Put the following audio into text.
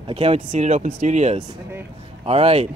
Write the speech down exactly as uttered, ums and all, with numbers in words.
I can't wait to see it at Open Studios. Okay. All right.